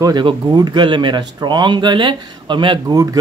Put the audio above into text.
देखो good girl है मेरा, स्ट्रॉन्ग गर्ल है और मेरा गुड।